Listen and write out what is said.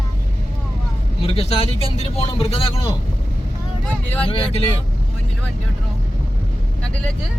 മൃഗശാലയ്ക്ക് എന്തിനു പോണം? മൃഗതാക്കണോ? മുന്നിൽ വണ്ടി ബാക്കില്. ഓട്ടണോ? മുന്നിൽ വണ്ടി ഓട്ടണോ? കണ്ടില്ലേ ഇജ്ജ്?